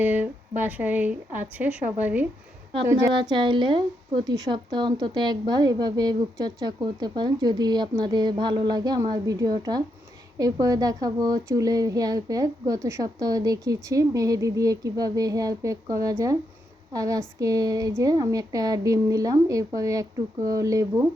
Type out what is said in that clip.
বাসায় আছে সবারই। আপনারা চাইলে প্রতি সপ্তাহ অন্তত একবার এভাবে রূপচর্চা করতে পারেন, যদি আপনাদের ভালো লাগে আমার ভিডিওটা। এরপরে দেখাবো চুলের হেয়ার প্যাক। গত সপ্তাহে দেখিয়েছি মেহেদি দিয়ে কিভাবে হেয়ার প্যাক করা যায়। আর আজকে এই যে আমি একটা ডিম নিলাম, এরপরে এক টুকরো লেবু।